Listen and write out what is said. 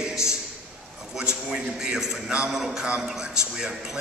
Of what's going to be a phenomenal complex. We have